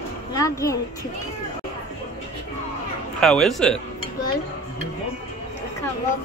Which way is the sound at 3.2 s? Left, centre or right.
Centre.